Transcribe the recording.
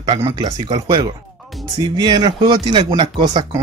Pac-Man clásico al juego. Si bien el juego tiene algunas cosas como